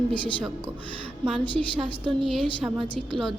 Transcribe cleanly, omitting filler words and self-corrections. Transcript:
বিশেষজ্ঞ। মানসিক স্বাস্থ্য নিয়ে সামাজিক।